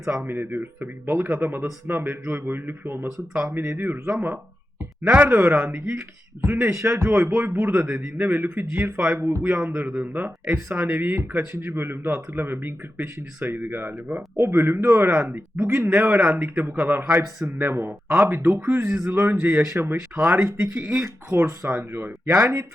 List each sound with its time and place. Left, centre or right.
0.2 s speech: right
7.3 s speech: right